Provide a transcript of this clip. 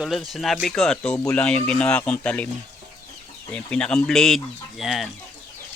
Tulad sinabi ko, tubo lang yung ginawa kong talim. Ito yung pinakang blade. Yan.